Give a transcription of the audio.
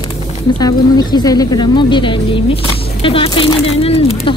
Mesela bunun 250 gramı 1.50'ymiş. Cheddar peynirlerinin daha